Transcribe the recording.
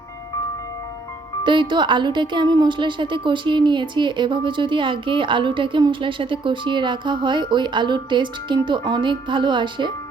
তো এই তো আলুটাকে আমি মশলার সাথে কষিয়ে নিয়েছি। এভাবে যদি আগে আলুটাকে মশলার সাথে কষিয়ে রাখা হয়, ওই আলুর টেস্ট কিন্তু অনেক ভালো আসে।